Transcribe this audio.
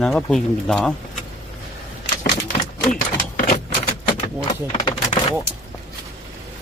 가 보입니다. 워셔 하고.